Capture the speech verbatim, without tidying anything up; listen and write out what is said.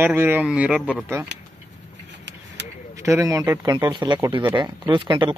Mirror ಬರುತ್ತೆ. Steering mounted controls ಎಲ್ಲ ಕೊಟ್ಟಿದ್ದಾರೆ. Cruise control.